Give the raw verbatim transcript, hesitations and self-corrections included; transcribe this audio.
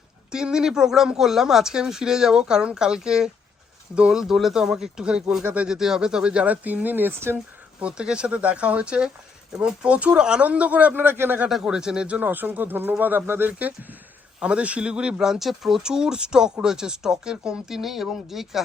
তিন দিনই প্রোগ্রাম করলাম, আজকে আমি ফিরে যাব, কারণ কালকে দোল, দোলে তো আমাকে একটুখানি কলকাতায় যেতে হবে। তবে যারা তিন দিন এসছেন প্রত্যেকের সাথে দেখা হয়েছে এবং প্রচুর আনন্দ করে আপনারা কেনাকাটা করেছেন, এর জন্য অসংখ্য ধন্যবাদ আপনাদেরকে। আমাদের শিলিগুড়ি ব্রাঞ্চে প্রচুর স্টক রয়েছে, স্টকের কমতি নেই এবং যেই।